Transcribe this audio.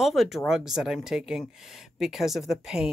All the drugs that I'm taking because of the pain.